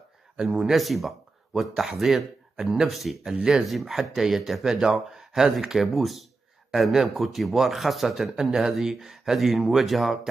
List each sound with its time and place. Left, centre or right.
0.4 s speech: centre
3.3 s speech: centre
3.6 s speech: centre